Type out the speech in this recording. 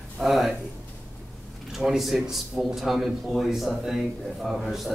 26 full-time employees, I think, at 500.